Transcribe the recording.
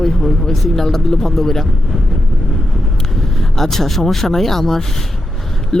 ওই ওই ওই সিগন্যালটা দিল বন্ধ করে। আচ্ছা, সমস্যা নাই, আমার।